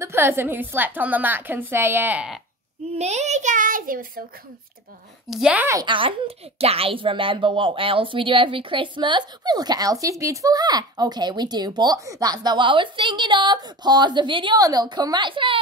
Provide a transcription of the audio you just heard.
The person who slept on the mat can say it. Me, guys, it was so comfortable. Yay, and guys, remember what else we do every Christmas? We look at Elsie's beautiful hair. Okay, we do, but that's not what I was thinking of. Pause the video and they'll come right through.